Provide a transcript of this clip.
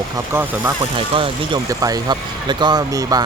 ครับก็ส่วนมากคนไทยก็นิยมจะไปครับ แล้วก็มีบาง